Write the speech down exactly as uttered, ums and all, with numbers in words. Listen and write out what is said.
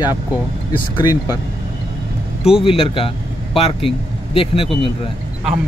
आपको स्क्रीन पर two wheeler का पार्किंग देखने को मिल रहा है। हम।